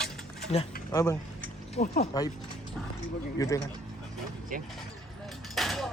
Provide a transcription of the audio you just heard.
เนี่ยเอาเบิ่ง เอา อยู่ด้วยกัน